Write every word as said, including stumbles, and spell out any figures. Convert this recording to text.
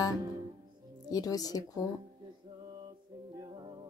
이루시고.